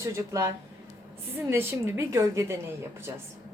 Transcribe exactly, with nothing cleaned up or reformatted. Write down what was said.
Çocuklar, sizinle şimdi bir gölge deneyi yapacağız.